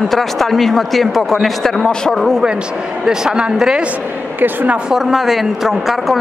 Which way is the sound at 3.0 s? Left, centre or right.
Centre.